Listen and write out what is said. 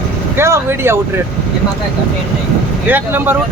કેવા વીડિયા ઉતરે? એમાં કઈ ઘટે નહીં. એક નંબર.